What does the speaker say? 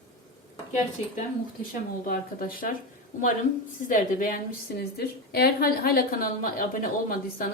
Gerçekten muhteşem oldu arkadaşlar. Umarım sizler de beğenmişsinizdir. Eğer hala kanalıma abone olmadıysanız